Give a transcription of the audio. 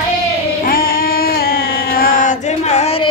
आज मारे।